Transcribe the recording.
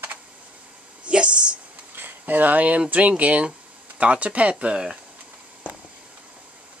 Yes. And I am drinking Dr. Pepper.